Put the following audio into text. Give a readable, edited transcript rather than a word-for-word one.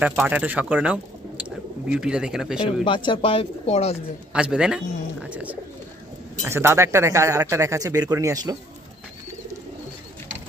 পাটা একটু শখ করে নাও, আর বিউটিটা দেখে না, ফেসের বিউটি। বাচ্চার পায়ে পর আসবে। আসবে তাই না? আচ্ছা আচ্ছা আচ্ছা, দাদা একটা দেখা, আরেকটা দেখাচ্ছে, বের করে নিয়ে আসলো।